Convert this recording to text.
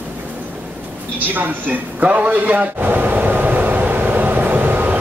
1番線。川越行き。